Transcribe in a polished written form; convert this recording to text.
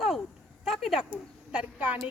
Scout, তাকে ডাকুন, তার কানে।